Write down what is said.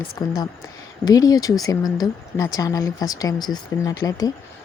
తెలుసుకుందాం. వీడియో చూసే ముందు నా ఛానల్ని ఫస్ట్ టైం చూస్తున్నట్లయితే